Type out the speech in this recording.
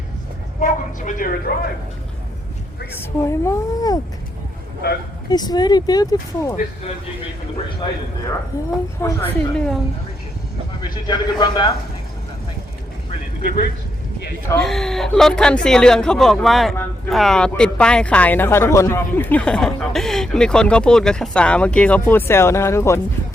Welcome to Madeira Drive. สวยมาก So It's very beautiful. This is an MGB from the British Leyland era. แล้วคันสีเหลือง Richard, you had a good run down? Brilliant. The good routes? รถคันสีเหลืองเขาบอกว่าติดป้ายขายนะคะทุกคน มีคนเขาพูดกับสาเมื่อกี้เขาพูดแซวนะคะทุกคน